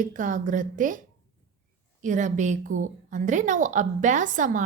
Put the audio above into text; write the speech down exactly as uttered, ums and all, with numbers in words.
ಏಕಾಗ್ರತೆ ಇರಬೇಕು. ಅಂದರೆ ನಾವು ಅಭ್ಯಾಸ.